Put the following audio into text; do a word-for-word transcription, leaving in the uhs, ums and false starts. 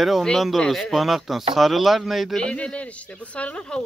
Ondan dolayı Renkler, evet. ıspanaktan. Sarılar neydi dediniz? Meyveler işte. Bu sarılar havuç.